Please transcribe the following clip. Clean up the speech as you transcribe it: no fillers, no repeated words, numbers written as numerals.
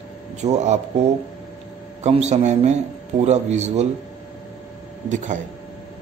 जो आपको कम समय में पूरा विजुअल दिखाए।